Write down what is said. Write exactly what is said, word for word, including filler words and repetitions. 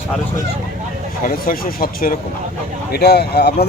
সাড়ে ছয়শো, সাতশো এরকম। এটা আপনাদের।